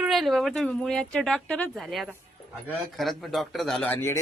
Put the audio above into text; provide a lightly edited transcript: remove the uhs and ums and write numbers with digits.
राहिले बाबा तुम्ही, मुळ्याचे डॉक्टरच झाले आता. अगं, खरंच मी डॉक्टर झालो आणि येडे.